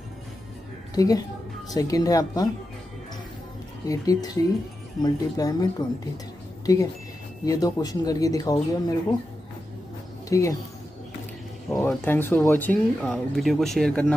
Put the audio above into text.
ठीक है। सेकंड है आपका 83 मल्टीप्लाई में 23, ठीक है। ये दो क्वेश्चन करके दिखाओगे आप मेरे को, ठीक है। और thanks for watching, video को शेयर करना।